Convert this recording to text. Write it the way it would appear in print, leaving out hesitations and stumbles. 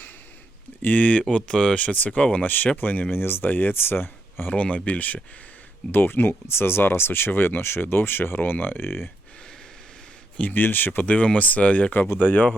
І от що цікаво, на щепленні, мені здається, грона більші. Ну, це зараз очевидно, що і довші грона, і більші. Подивимося, яка буде ягода.